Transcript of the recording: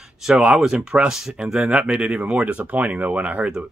So I was impressed, and then that made it even more disappointing, though, when I heard the